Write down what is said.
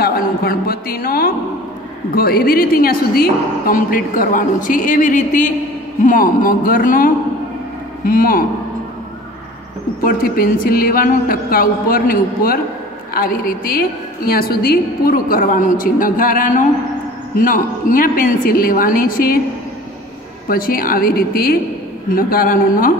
લગાવવાનું. ગણપતિનો ગ, એવી રીતે અહીંયા સુધી કમ્પ્લીટ કરવાનું છે. એવી રીતે મ, મગરનો મ, ઉપરથી પેન્સિલ લેવાનું, ટપકા ઉપર ને ઉપર, આવી રીતે અહીંયા સુધી પૂરું કરવાનું છે. નગારાનો ન, અહીંયા પેન્સિલ લેવાની છે, પછી આવી રીતે નગારાનો ન.